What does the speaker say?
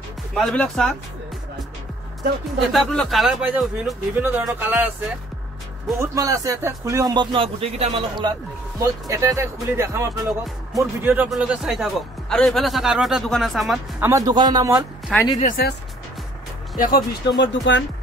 মালবিলাক চাওক, এটা আপোনালোক কালাৰ পাই যাব, বিভিন্ন বিভিন্ন ধৰণৰ কালাৰ আছে, বহুত মাল আছে। ইয়াতে খুলি সম্ভৱ নহয় গোটেইকেইটা মাল খোলাত। মই এটা এটা খুলি দেখাম আপোনালোকক। মোৰ ভিডিঅ'টো আপোনালোকে চাই থাকক। আৰু এইফালে চাওক, আৰু এটা দোকান আছে আমাৰ। আমাৰ দোকানৰ নাম হ'ল চাইনি ড্ৰেছেছ, 120 নম্বৰ দোকান।